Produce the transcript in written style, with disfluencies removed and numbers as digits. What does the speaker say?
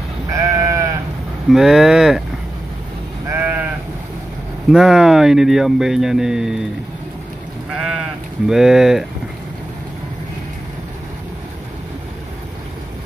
Mbe. Nah, ini dia embenya nih. Mbe.